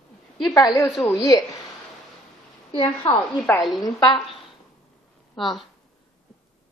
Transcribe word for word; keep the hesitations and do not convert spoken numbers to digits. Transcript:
一百六十五页，编号一百零八，啊。